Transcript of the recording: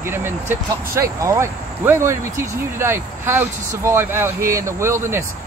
Get them in tip-top shape, all right? We're going to be teaching you today how to survive out here in the wilderness.